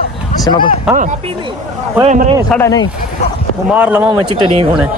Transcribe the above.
ہاں۔ اوئے مرے، ساݙا نہیں۔ او مار لواں میں چٹے ݙینہہ کونے۔